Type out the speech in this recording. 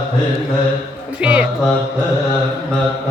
คุณพี่